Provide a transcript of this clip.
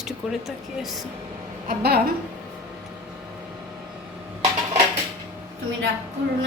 করে তাকিয়ে আছে। আব্বা, তুমি রাগ করো না।